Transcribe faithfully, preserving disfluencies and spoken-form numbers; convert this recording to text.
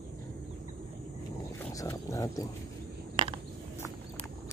Oh, ang sarap natin.